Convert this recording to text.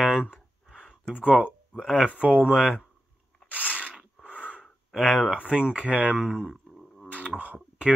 They've got a former, I think, Kieran.